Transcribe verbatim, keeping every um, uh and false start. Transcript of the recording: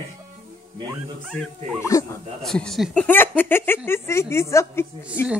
めんどくせえっていつもダダ Sí, sí. Se hizo pipí.